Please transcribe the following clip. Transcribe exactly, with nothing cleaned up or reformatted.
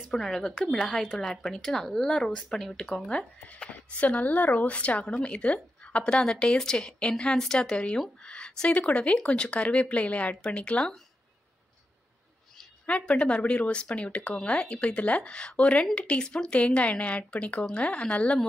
Spoon அளவுக்கு மிளகாய் தூள் ஆட் பண்ணிவிட்டு நல்லா ரோஸ்ட் பண்ணி விட்டுக்கோங்க. ஸோ நல்லா ரோஸ்ட் ஆகணும் இது, அப்போ தான் அந்த டேஸ்ட் என்ஹான்ஸ்டாக தெரியும். ஸோ இது கூடவே கொஞ்சம் கருவேப்பிலையில ஆட் பண்ணிக்கலாம். ஆட் பண்ணிட்டு மறுபடியும் ரோஸ்ட் பண்ணி விட்டுக்கோங்க. இப்போ இதில் ஒரு ரெண்டு டீஸ்பூன் தேங்காய் எண்ணெய் ஆட் பண்ணிக்கோங்க. நல்லா.